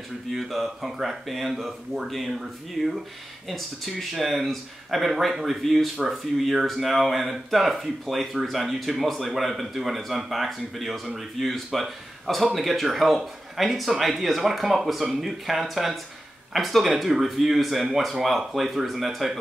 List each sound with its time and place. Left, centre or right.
0.3 s speech: centre